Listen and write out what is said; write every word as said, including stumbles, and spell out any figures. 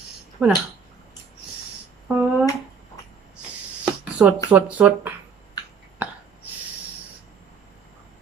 พูดนะ เอ้ย สดสดสด